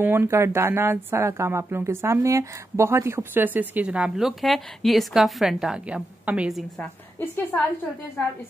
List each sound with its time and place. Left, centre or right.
0.0 s a woman's voice: right
6.8 s a woman's voice: left